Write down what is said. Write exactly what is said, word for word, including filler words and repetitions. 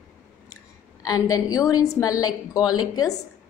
And then urine smell like garlic is.